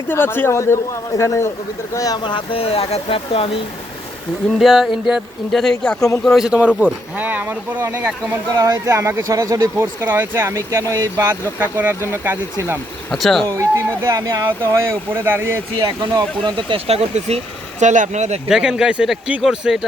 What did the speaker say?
দেখতে পাচ্ছি আমাদের এখানে বিতর্ক হয়ে আমার হাতে আঘাতপ্রাপ্ত আমি। ইন্ডিয়া ইন্ডিয়া ইন্ডিয়া থেকে কি আক্রমণ করা হয়েছে তোমার উপর? হ্যাঁ, আমার উপরে অনেক আক্রমণ করা হয়েছে, আমাকে সরাসরি ফোর্স করা হয়েছে আমি কেন এই বাঁধ রক্ষা করার জন্য কাজে ছিলাম। আচ্ছা। তো ইতিমধ্যে আমি আহত হয়ে উপরে দাঁড়িয়েছি, এখনো অপুরন্ত চেষ্টা করতেছি, চাইলে আপনারা দেখতে দেখেন গাইস এটা কি করছে এটা।